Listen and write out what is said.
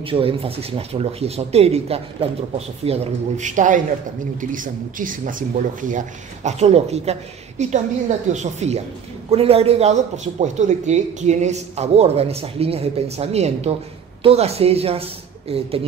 Énfasis en la astrología esotérica, la antroposofía de Rudolf Steiner también utiliza muchísima simbología astrológica, y también la teosofía, con el agregado, por supuesto, de que quienes abordan esas líneas de pensamiento, todas ellas teniendo